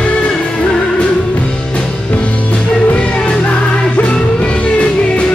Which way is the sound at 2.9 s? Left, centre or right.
Left.